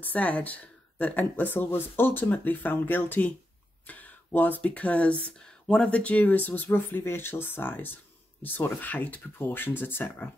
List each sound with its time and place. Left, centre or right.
0.0 s speech: left